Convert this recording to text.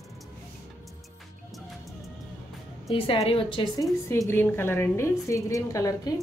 ఈ శారీ వచ్చేసి sea green colour అండి. సీ గ్రీన్ కలర్కి